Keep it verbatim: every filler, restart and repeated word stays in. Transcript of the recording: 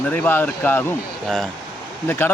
நிறைவாகற்காகவும் இந்த கடல்.